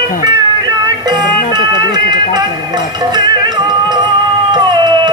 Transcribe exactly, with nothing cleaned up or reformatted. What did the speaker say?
ಕರ್ನಾಟಕ ದೇಶದ ಕಾತ್ರ.